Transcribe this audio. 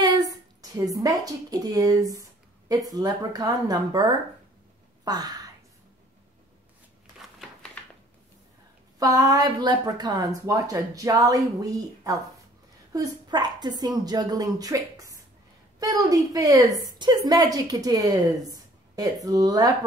Tis magic it is. It's leprechaun number 5. Five leprechauns watch a jolly wee elf who's practicing juggling tricks. Fiddle-dee fizz, 'tis magic it is. It's leprechaun.